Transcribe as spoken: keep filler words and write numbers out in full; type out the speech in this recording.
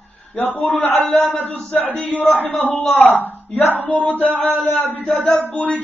يقول العلامة السعدي رحمه الله: يأمر تعالى بتدبر.